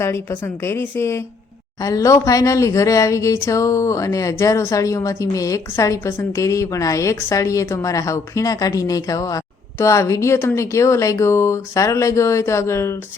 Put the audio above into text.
સાડી પસંદ કરી છે. હાલો, ફાઇનલી ઘરે આવી ગઈ છું અને હજારો સાડીઓમાંથી મેં એક સાડી પસંદ કરી, પણ આ એક સાડીએ તો મારા હાવ ફીણા કાઢી નાખ્યા હો. તો આ વિડીયો તમને કેવો લાગ્યો? સારો લાગ્યો હોય તો આગળ.